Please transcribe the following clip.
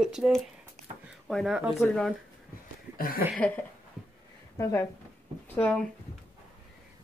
Today. Why not? I'll put it on. Okay. So.